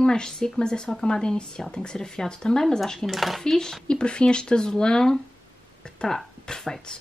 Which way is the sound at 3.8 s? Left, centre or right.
Left.